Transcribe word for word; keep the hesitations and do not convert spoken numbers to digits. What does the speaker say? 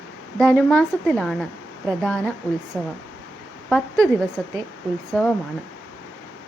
ധനുമാസത്തിലാണ് പ്രധാന ഉത്സവം. പത്ത് ദിവസത്തെ ഉത്സവമാണ്.